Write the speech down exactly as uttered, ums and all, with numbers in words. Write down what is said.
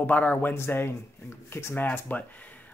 About our Wednesday and, and kick some ass. But.